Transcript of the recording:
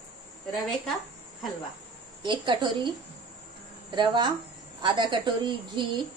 रवे का हलवा। एक कटोरी रवा, आधा कटोरी घी।